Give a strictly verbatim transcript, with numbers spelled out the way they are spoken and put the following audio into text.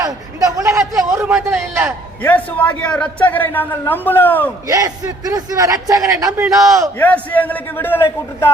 இந்த உலகத்துல ஒரு மனிதனும் இல்ல. இயேசுவாகிய இரட்சகரை நாங்கள் நம்பினோம். இயேசு கிறிஸ்துவ ரட்சகரை நம்பினோம். இயேசு எங்களுக்கு விடுதலை கொடுத்தார்.